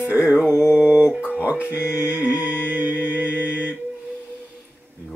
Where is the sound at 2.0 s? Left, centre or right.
Right.